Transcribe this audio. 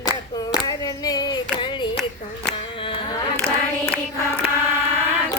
કુંવરને ઘણી ખમા. ઘણી ખમા.